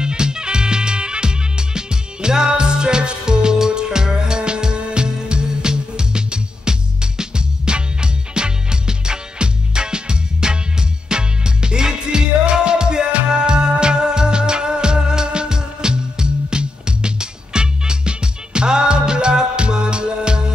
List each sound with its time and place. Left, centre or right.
0.0 s music: right